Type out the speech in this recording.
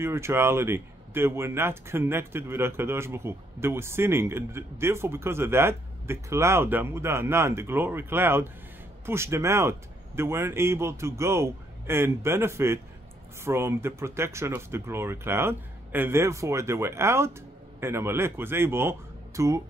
Spirituality. They were not connected with HaKadosh Baruch Hu. They were sinning, and therefore, because of that, the cloud, the Amud HaAnan, the glory cloud, pushed them out. They weren't able to go and benefit from the protection of the glory cloud, and therefore they were out, and Amalek was able to